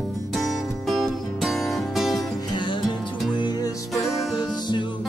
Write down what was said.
And it whispered the